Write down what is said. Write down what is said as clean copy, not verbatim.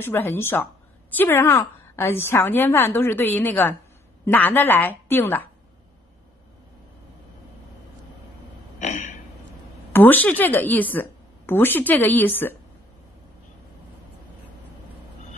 是不是很少？基本上，强奸犯都是对于那个男的来定的。不是这个意思，不是这个意思。